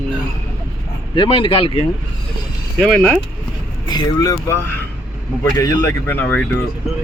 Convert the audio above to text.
ఏమైంది కాలికి? ఏమైందా? ఏం లేబ్బా, 30 కేజీలు తగ్గిపోయినా వెయిట్.